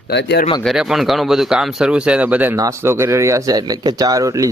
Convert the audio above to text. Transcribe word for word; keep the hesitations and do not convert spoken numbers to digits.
તો અત્યારમાં ઘરે પણ ઘણું બધું કામ શરૂ છે અને બધા નાસ્તો કરી રહ્યા છે, એટલે કે ચા રોટલી.